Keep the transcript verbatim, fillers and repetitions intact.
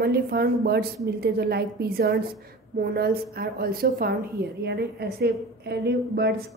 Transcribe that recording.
Commonly found birds मिलते तो like pigeons, monals are also found here, यानी ऐसे एनी बर्ड्स।